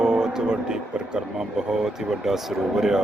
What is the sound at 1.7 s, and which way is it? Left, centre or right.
Speech, centre.